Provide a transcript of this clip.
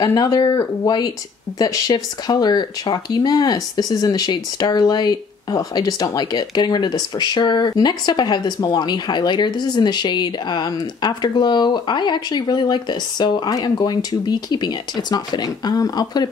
Another white that shifts color chalky mess. This is in the shade Starlight. Oh, I just don't like it. Getting rid of this for sure. Next up, I have this Milani highlighter. This is in the shade Afterglow. I actually really like this, so I am going to be keeping it. It's not fitting. I'll put it